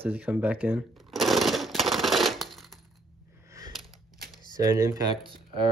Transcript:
To come back in. So an impact.